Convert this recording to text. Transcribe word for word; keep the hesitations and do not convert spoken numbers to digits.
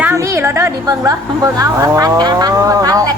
ดาวดีเราเด้อดิเบิ่งเหรอเบิ่งเอาเอาทันกันทันบ่ทันแล้ว.